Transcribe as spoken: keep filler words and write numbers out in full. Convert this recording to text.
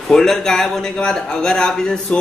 folder गायब होने के बाद अगर आप इसे शो